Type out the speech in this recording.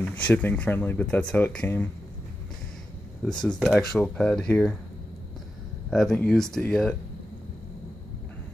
Shipping friendly, but that's how it came. This is the actual pad here. I haven't used it yet.